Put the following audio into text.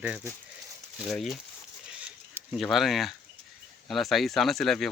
இதில் இங்கே பாருங்க, நல்லா சைஸான சிலேபியை.